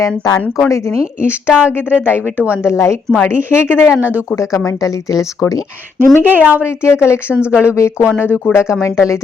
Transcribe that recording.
ಅಂತ ಅನ್ಕೊಂಡಿದ್ದೀನಿ. ಇಷ್ಟ ಆಗಿದ್ರೆ ದಯವಿಟ್ಟು ಒಂದು ಲೈಕ್ ಮಾಡಿ, ಹೇಗಿದೆ ಅನ್ನೋದು ಕೂಡ ಕಮೆಂಟಲ್ಲಿ ತಿಳಿಸ್ಕೊಡಿ. ನಿಮಗೆ ಯಾವ ರೀತಿಯ ಕಲೆಕ್ಷನ್ಸ್ಗಳು ಬೇಕು ಅನ್ನೋದು ಕೂಡ ಕಮೆಂಟಲ್ಲಿ.